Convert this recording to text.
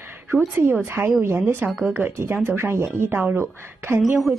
如此有才有颜的小哥哥即将走上演艺道路，肯定会。